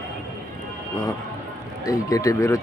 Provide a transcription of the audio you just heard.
এই গেটে বেরোচ্ছি।